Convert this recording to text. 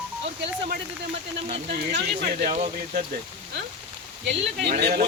ಅವ್ರು ಕೆಲಸ ಮಾಡಿದ್ರೆ ಮತ್ತೆ ನಮ್ಗೆ ನಾವೇನ್ ಮಾಡ್ಬೇಕು? ಯಾವಾಗಲೂ ಇದ್ದದ್ದೇ. ಆ? ಎಲ್ಲ ಕಡೆ.